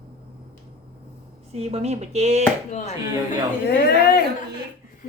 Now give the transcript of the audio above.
สี่บ่มีบ่เจ๊ สี่เดียว เอ้ย อีก